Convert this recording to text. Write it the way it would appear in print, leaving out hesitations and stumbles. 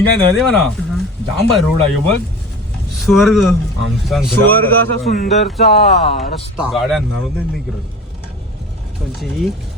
काय नाही म्हणा, जाम बाय रोड आहे बघ. स्वर्ग. आमचा स्वर्ग असा सुंदरचा रस्ता. गाड्या नाही इकडं. कोणची?